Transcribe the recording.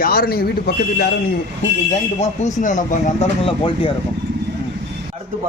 யாரும் நீங்கள் வீட்டு பக்கத்து வீட்டில் யாரும் நீங்கள் வாங்கிட்டு போனால் புதுசுன்னு நினைப்பாங்க. அந்த அளவுக்கு நல்லா குவாலிட்டியாக இருக்கும். அடுத்து.